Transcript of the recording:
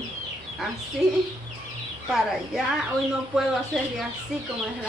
Así, para allá. Hoy no puedo hacerle así como es la